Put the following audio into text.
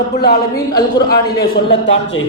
ரப்புல் ஆலமீன் அல் குர்ஆனிலே சொல்லத்தான் செய்கிறான்.